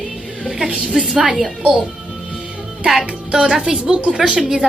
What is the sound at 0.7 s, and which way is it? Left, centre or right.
Speech, right.